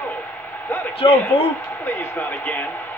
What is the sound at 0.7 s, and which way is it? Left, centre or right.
Speech, left.